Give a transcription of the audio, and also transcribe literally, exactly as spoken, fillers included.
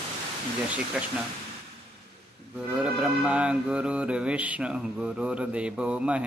Jay Shri Krishna. ગુરુર્બ્રહ્મા ગુરુર્વિષ્ણુ ગુરુર્દેવો Maheshwar.